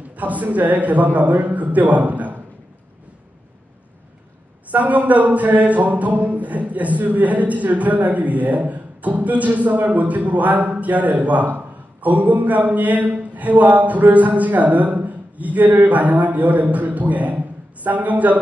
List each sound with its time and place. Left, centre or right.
0.1 s speech: right
4.6 s a man's voice: right